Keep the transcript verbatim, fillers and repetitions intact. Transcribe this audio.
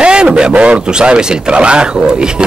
Bueno, mi amor, tú sabes, el trabajo y...